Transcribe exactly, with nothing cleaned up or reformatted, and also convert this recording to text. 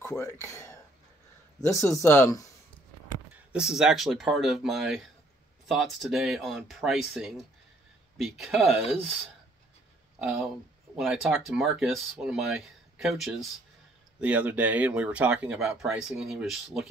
Quick. This is um, this is actually part of my thoughts today on pricing, because uh, when I talked to Marcus, one of my coaches, the other day, and we were talking about pricing, and he was looking